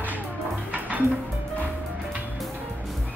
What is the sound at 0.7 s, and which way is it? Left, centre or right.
Music, right.